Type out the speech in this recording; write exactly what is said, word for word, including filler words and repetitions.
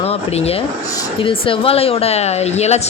அப்படிங்க. இது செவ்வாழையோட இலை.